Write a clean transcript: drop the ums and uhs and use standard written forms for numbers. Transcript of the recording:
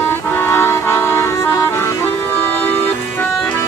(no speech)